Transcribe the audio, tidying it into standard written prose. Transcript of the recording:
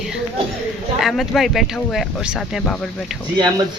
अहमद भाई बैठा हुआ है और साथ में बाबर बैठा हुआ है। जी अहमद।